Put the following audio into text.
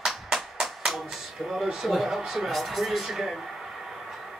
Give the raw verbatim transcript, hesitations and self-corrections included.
Bernardo Silva helps him out. Grealish again.